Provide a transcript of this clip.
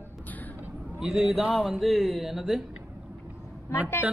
இதுதான் வந்து என்னது? மட்டன்.